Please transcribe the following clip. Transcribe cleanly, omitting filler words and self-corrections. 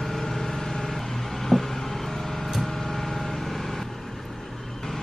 (no speech)